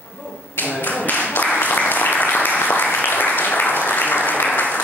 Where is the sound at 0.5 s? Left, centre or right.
Left.